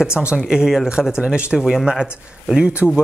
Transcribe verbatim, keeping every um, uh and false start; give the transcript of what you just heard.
سامسونج هي اللي أخذت ال initiative وجمعت ال YouTuber.